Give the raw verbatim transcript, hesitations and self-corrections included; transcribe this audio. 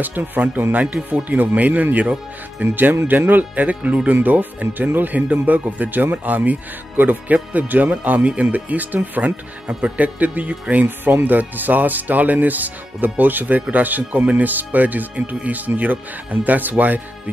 Western Front of nineteen fourteen of mainland Europe, then General Erich Ludendorff and General Hindenburg of the German Army could have kept the German Army in the Eastern Front and protected the Ukraine from the Tsar Stalinists or the Bolshevik Russian Communist purges into Eastern Europe, and that's why the